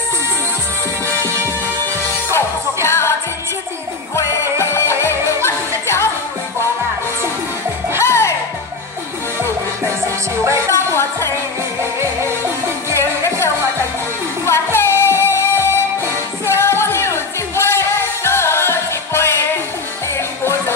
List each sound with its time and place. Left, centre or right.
2.9 s music: left
8.0 s music: left
11.0 s a sound: left
12.9 s music: right
14.4 s music: left